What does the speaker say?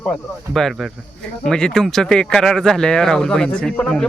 पळतात. बर बर बर म्हणजे तुमचं ते करार झालंय राहुल भाईंचं. ती पण आपल्या.